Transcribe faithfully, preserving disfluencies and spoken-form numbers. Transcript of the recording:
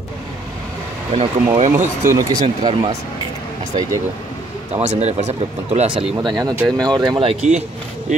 Bueno, como vemos, tú no quiso entrar más. Hasta ahí llegó. Estamos haciéndole fuerza, pero pronto la salimos dañando. Entonces mejor dejémosla aquí. Y